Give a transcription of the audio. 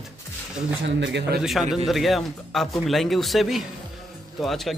अभी दुष्यंत अंदर गया, अभी दुष्यंत अंदर गया, हम आपको मिलाएंगे उससे भी। तो आज का।